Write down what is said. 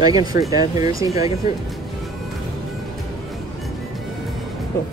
Dragon fruit, Dad. Have you ever seen dragon fruit? Cool.